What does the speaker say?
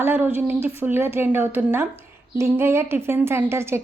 చాలా రోజుల నుంచి ఫుల్గా ట్రెండ్ అవుతున్న లింగయ్య టిఫిన్ సెంటర్.